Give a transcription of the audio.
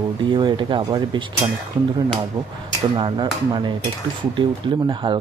দিয়ে এবার এটাকে আবার বেশ খানিকক্ষণ ধরে নাড়বো। তো নাড়া মানে এটা একটু ফুটে উঠলে মানে হালকা।